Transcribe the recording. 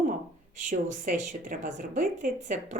Що усе, що треба зробити, це